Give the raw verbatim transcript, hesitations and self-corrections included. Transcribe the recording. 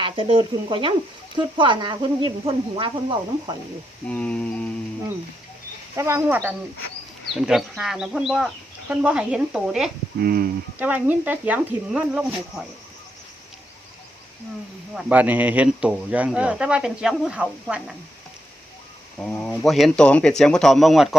จะเดินขึ้นก็ยังคิดพ่อหน้าเพิ่นยิ้มเพิ่นหัวเพิ่นเว้านำข่อยอยู่ อืม อืมแต่ว่างวดอัน เพิ่นก็ เจ็ดห้าน่ะเพิ่นบ่เพิ่นบ่ให้เห็นโตเด้ อืม แต่ว่ายินแต่เสียงถิ่มเงินลงให้ข่อย อืมงวด บ้านนี้ให้เห็นโตอย่างเดียว เออแต่ว่าเป็นเสียงผู้เฒ่างวดนั้น อ๋อบ่เห็นโตของเป็ดเสียงผู้ถอมบ่งวด